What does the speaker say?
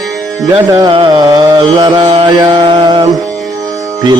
జటాధరాయ.